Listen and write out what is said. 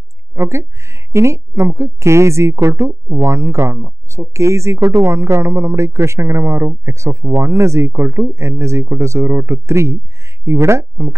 Okay, ഇനി നമുക്ക് k is equal to 1 കാണണം. So k is equal to 1 കാണുമ്പോൾ നമ്മുടെ ഇക്വേഷൻ എങ്ങനെ മാറും? X of 1 is equal to n is equal to 0 to 3. ഇവിടെ നമുക്ക്